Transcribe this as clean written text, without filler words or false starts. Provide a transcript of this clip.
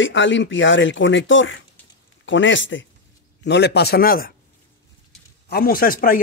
A limpiar el conector con este. No le pasa nada. Vamos a sprayar.